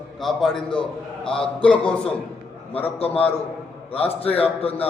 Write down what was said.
కాపాడిందో ఆ హక్కుల కోసం మరొక్క మారు రాష్ట్ర వ్యాప్తంగా.